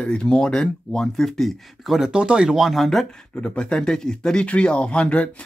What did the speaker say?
That is more than 150. Because the total is 100, so the percentage is 33 out of 100.